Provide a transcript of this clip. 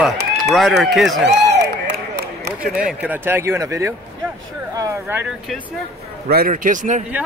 Ryder Kisner. What's your name? Can I tag you in a video? Yeah, sure. Ryder Kisner. Ryder Kisner? Yeah.